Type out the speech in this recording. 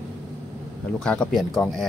แล้วลูกค้าก็เปลี่ยนกรองแอ